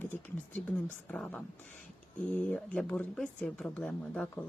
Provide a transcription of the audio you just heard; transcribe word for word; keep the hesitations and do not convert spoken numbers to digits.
Якимось дрібним справам. І для боротьби з цією проблемою, да, коли